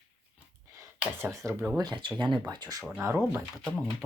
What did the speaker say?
Зараз я зроблю вигляд, що я не бачу, що вона робить, і потім вам.